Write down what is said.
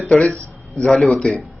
तळेच झाले होते.